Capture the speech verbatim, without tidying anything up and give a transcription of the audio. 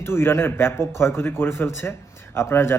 ইরানের ব্যাপক ক্ষয়ক্ষতি করে ফেলছে। আপনারা জানেন।